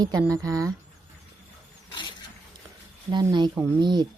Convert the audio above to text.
กันนะคะ ด้านในของมีด